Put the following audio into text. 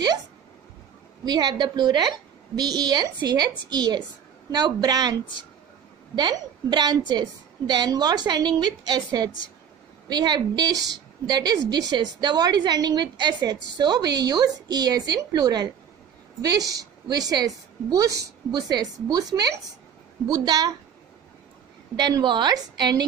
We have the plural benches. Now branch, then branches. Then words ending with sh. We have dish, that is dishes. The word is ending with sh, so we use es in plural. Wish, wishes. Bush, bushes. Bush means Buddha. Then words ending